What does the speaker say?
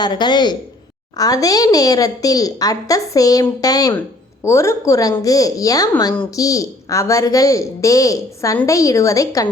அதே நேரத்தில், at the same time, ஒரு குரங்கு, எ மங்கி, அவர்கள், தே, சண்டையிடுவதைக்.